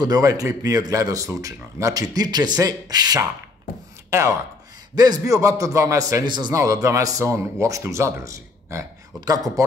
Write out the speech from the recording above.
Da ovaj klip nije odgledao slučajno. Znači, tiče se ša. Evo ovako. Gde je bio bato 2 meseca? Ja nisam znao da 2 meseca on uopšte u zadruzi. Od kako